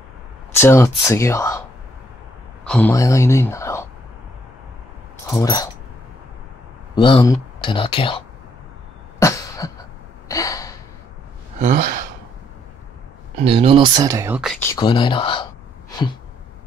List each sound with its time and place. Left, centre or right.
0.6 s speech: centre
2.6 s speech: centre
5.2 s speech: centre
7.0 s speech: centre
9.2 s cough: centre
13.4 s speech: centre
14.6 s speech: centre